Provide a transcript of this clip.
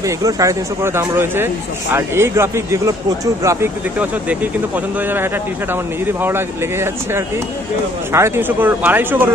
এগুলো 350 করে দাম রয়েছে। আর এই গ্রাফিক যেগুলো প্রচুর গ্রাফিক দেখতে পাচ্ছ, দেখেই কিন্তু পছন্দ হয়ে যাবে। একটা টি শার্ট আমার নিজেরই ভালো লেগে যাচ্ছে আর কি। 350 করে, 250 করে।